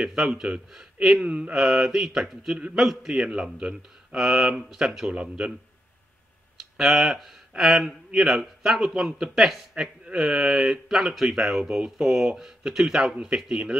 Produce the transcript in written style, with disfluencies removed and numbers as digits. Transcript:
Voters in these places, mostly in London, central London. And, you know, that was one of the best explanatory variables for the 2015